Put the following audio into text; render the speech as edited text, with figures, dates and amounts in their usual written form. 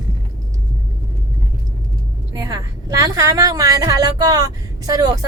นี่ค่ะ ร้านค้ามากมายนะคะ แล้วก็สะดวกส